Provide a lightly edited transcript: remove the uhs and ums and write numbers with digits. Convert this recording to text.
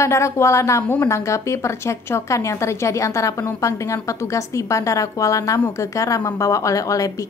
Bandara Kuala Namu menanggapi percekcokan yang terjadi antara penumpang dengan petugas di Bandara Kuala Namu gegara membawa oleh-oleh Big.